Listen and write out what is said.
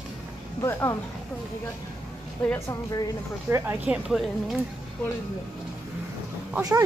But, bro, they got something very inappropriate I can't put in here. What is it? I'll show